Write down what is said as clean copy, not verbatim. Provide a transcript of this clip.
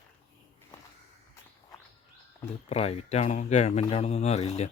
ഇത് പ്രൈവറ്റ് ആണോ ഗവൺമെൻറ് ആണോ എന്നൊന്നും അറിയില്ല.